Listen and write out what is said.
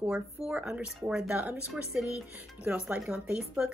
_for_the_city. You can also like me on Facebook.